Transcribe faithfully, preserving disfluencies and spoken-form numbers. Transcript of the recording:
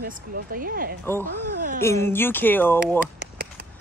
School of the year. Oh, ah. In U K or what?